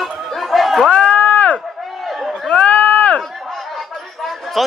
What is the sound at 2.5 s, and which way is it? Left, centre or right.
Run, left.